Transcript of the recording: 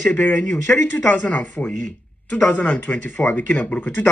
Ṣe bẹ̀rẹ̀ ní o. Ṣe rí 2004 yìí, 2024, àbí kí ni ẹ̀pọ̀rọ̀kọ̀?